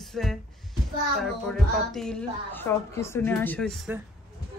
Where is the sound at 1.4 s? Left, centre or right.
Centre.